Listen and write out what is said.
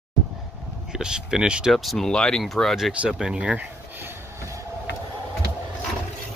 Just finished up some lighting projects up in here.